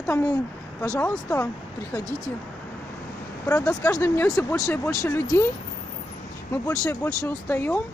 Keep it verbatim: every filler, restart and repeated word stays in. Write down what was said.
Поэтому, пожалуйста, приходите. Правда, с каждым днем все больше и больше людей. Мы больше и больше устаем.